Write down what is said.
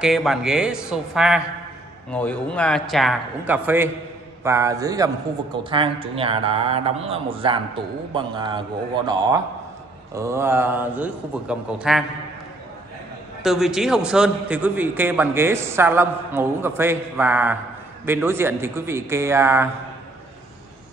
Kê bàn ghế sofa ngồi uống trà, uống cà phê. Và dưới gầm khu vực cầu thang, chủ nhà đã đóng một dàn tủ bằng gỗ gõ đỏ ở dưới khu vực gầm cầu thang. Từ vị trí Hồng Sơn thì quý vị kê bàn ghế salon ngồi uống cà phê, và bên đối diện thì quý vị kê.